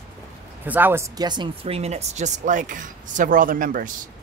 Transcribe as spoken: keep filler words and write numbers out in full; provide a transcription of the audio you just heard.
Because I was guessing three minutes just like several other members.